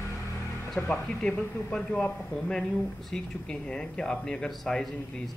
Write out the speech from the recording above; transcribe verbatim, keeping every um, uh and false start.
अच्छा, बाकी टेबल के ऊपर जो आप होम मेन्यू सीख चुके हैं कि आपने अगर साइज़ इंक्रीज़।